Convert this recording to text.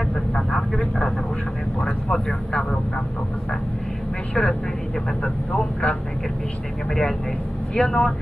Восстанавливать разрушенный город. Смотрим в правые окна автобуса. Мы еще раз увидим этот дом, красную кирпичную мемориальную стену.